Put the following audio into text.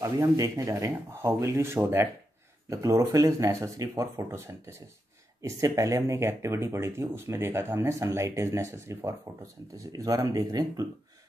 अभी हम देखने जा रहे हैं how will we show that the chlorophyll is necessary for photosynthesis. इससे पहले हमने एक एक्टिविटी पढ़ी थी, उसमें देखा था हमने sunlight is necessary for photosynthesis. इस बार हम देख रहे हैं।